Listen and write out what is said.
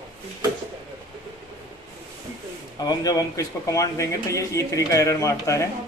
अब जब हम इसको कमांड देंगे तो ये E3 का एरर मारता है।